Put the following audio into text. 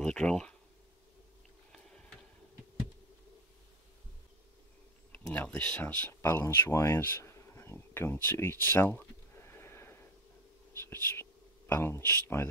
The drill. Now this has balance wires going to each cell, so it's balanced by the